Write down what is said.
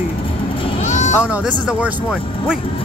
Oh no, this is the worst one. Wait.